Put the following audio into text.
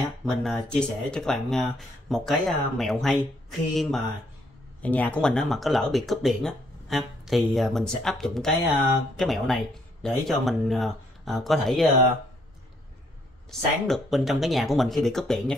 Mình chia sẻ cho các bạn một cái mẹo hay khi mà nhà của mình mà có lỡ bị cúp điện á ha, thì mình sẽ áp dụng cái mẹo này để cho mình có thể sáng được bên trong cái nhà của mình khi bị cúp điện nha.